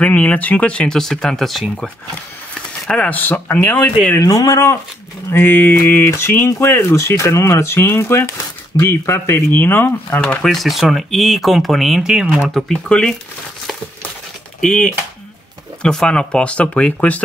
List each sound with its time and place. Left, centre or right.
0.0 s speech: left; by 1.7 s centre
2.9 s speech: left
4.2 s speech: left
5.3 s speech: left
10.4 s speech: centre
12.4 s speech: centre
14.6 s speech: centre